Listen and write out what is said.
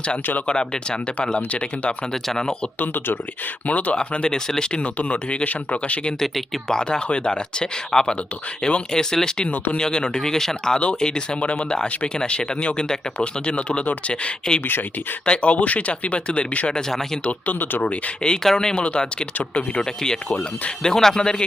চাঞ্চল্যকর আপডেট জানতে পারলাম, যেটা কিন্তু আপনাদের জানানো অত্যন্ত জরুরি। মূলত আপনাদের এসএলএসটির নতুন নোটিফিকেশন প্রকাশে কিন্তু এটি একটি বাধা হয়ে দাঁড়াচ্ছে আপাতত, এবং এসএলএসটির নতুন নিয়োগের নোটিফিকেশন আদৌ এই ডিসেম্বরের মধ্যে আসবে কিনা সেটা নিয়েও কিন্তু একটা প্রশ্নচিহ্ন তুলে ধরছে এই বিষয়টি। তাই অবশ্যই চাকরি প্রার্থীদের বিষয়টা জানা কিন্তু অত্যন্ত জরুরি। এই কারণেই মূলত আজকের ছোট্ট ভিডিওটা ক্রিয়েট করলাম। দেখুন, আপনাদেরকে।